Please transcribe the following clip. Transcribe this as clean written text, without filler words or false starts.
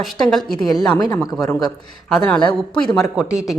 கஷ்டங்கள் இது எல்லாமே நமக்கு வருங்க. அதனால் உப்பு இது மாதிரி கொட்டிட்டிங்க.